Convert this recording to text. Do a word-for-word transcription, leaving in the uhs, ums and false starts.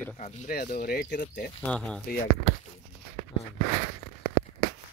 ಅಂದ್ರೆ ಅದು ರೇಟ್ ಇರುತ್ತೆ, ಹಾಂ ಹಾಂ ಫ್ರೀ ಆಗಿ ಕೊಡ್ತೀವಿ. ಹಾಂ.